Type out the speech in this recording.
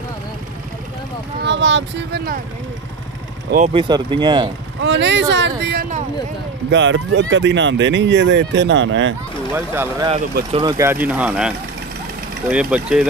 हाँ, वापसी पे नहा लेंगे। वो भी सर्दियाँ हैं। ओ नहीं, सर्दियाँ नहा। घर कदी नहांदे नहीं, ये ते इत्थे नहाना है। ट्यूबवेल चल रहा है तो बच्चों ने कहा जी नहाना है, तो ये बच्चे।